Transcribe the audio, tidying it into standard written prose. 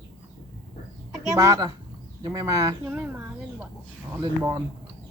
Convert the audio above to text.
พี่บาสอ่ะ ยังไม่มา ยังไม่มาเล่นบอล อ๋อ เล่นบอล